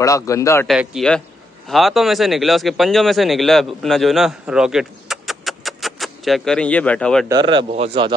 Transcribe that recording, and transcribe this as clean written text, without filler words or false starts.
बड़ा गंदा अटैक किया है, हाथों में से निकला, उसके पंजों में से निकला है अपना जो है ना रॉकेट। चेक करें, ये बैठा हुआ है, डर रहा है बहुत ज़्यादा।